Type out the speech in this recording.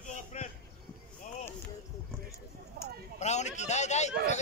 Браво, Ники, дай, дай!